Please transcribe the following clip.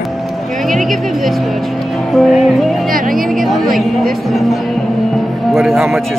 Yeah, I'm gonna give them this much. Dad, I'm gonna give them like this much. What? How much is